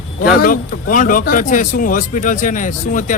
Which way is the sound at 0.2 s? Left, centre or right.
Left.